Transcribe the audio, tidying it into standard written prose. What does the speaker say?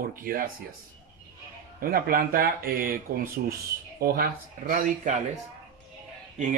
Orquidáceas. Es una planta con sus hojas radicales y en